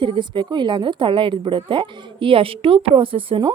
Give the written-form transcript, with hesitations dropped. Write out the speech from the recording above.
ತಿರುಗಿಸ್ಬೇಕು, ಇಲ್ಲಾಂದರೆ ತಳ ಹಿಡಿದ್ಬಿಡುತ್ತೆ. ಈ ಅಷ್ಟು ಪ್ರೋಸೆಸ್ಸನ್ನು.